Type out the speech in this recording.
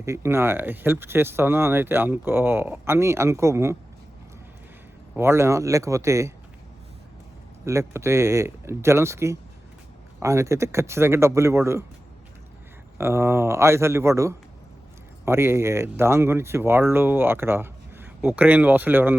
ఈయన హెల్ప్ చేస్తాను అని అయితే అనుకోము వాళ్ళ. లేకపోతే జెలెన్స్కీ ఆయనకైతే ఖచ్చితంగా డబ్బులు ఇవ్వడు, ఆయుధాలు ఇవ్వడు. మరి దాని గురించి వాళ్ళు అక్కడ ఉక్రెయిన్ వాసులు ఎవరన్నా.